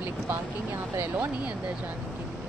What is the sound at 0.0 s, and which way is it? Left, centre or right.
Speech, right.